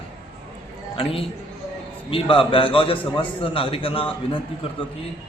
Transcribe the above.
आणि मी बेळगावच्या समस्त नागरिकांना विनंती करतो की.